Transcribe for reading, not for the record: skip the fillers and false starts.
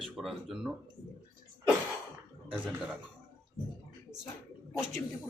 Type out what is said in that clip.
করার জন্য এজেন্ডা রাখা। স্যার, পশ্চিম ত্রিপুরা।